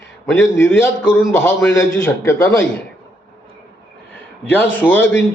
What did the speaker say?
म्हणजे निर्यात करून भाव मिळण्याची शक्यता नाही आहे. ज्या सोयाबीन.